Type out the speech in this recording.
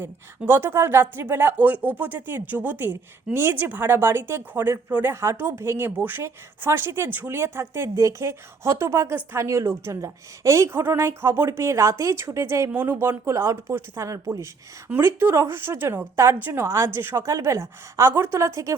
গতকাল রাত্রিবেলা ওই উপজাতীয় যুবতীর নিজ ভাড়া বাড়িতে ঘরের ফ্লোরে হাঁটু ভেঙে বসে ফাঁসিতে ঝুলিয়ে থাকতে দেখে হতবাক স্থানীয় লোকজনরা। এই ঘটনায় খবর পেয়ে রাতেই ছুটে যায় মনু বনকুল আউটপোস্ট থানার পুলিশ। মৃত্যু রহস্যজনক, তার জন্য আজ সকালবেলা আগরতলা থেকে।